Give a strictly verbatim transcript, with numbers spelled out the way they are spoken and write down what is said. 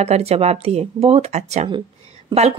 कर जवाब दिए, बहुत अच्छा हूँ। बालको।